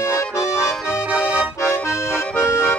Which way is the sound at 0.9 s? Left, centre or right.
Centre.